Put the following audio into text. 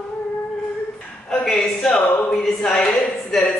Okay, so we decided that it's